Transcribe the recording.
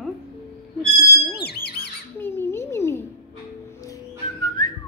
What you doing? Me, me, me, me, me.